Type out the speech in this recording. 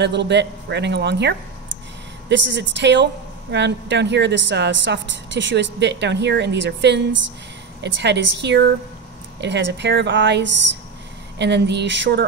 Little bit running along here. This is its tail around down here, this soft tissue bit down here, and these are fins. Its head is here. It has a pair of eyes, and then the shorter